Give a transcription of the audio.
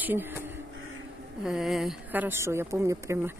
Очень хорошо. Я помню прямо.